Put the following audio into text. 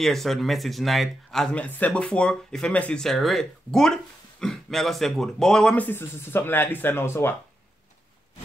Hear certain message night. As mi seh before, if a message seh good, mi a go seh good. But when mi see something like this, I know, so what?